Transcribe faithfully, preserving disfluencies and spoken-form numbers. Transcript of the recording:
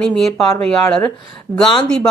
மேற்பார்வையாளர் காந்தி.